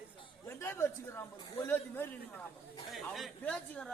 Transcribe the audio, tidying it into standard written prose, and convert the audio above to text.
என்ன வச்சுக்கிறான் பாரு, கோலேஜ் மாதிரி நின்னுக்கிறான் பாரு. அவன் பேச்சுக்கிறான்.